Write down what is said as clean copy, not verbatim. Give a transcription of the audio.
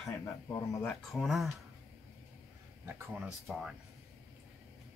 Paint that bottom of that corner. That corner's fine.